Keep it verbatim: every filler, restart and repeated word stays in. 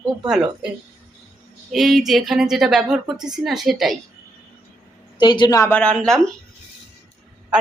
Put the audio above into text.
খুব ভালো। এই যে এখানে যেটা ব্যবহার করতেছি না সেটাই, তো এই জন্য আবার আনলাম। আর।